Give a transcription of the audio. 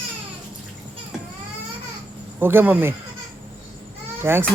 Okay mummy, thanks.